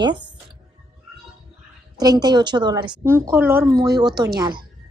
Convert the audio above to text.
38 dólares. Un color muy otoñal.